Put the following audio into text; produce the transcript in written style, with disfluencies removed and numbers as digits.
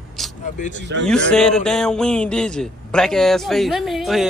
I bet you do. You said a damn ween, did you? Black ass face. Go ahead.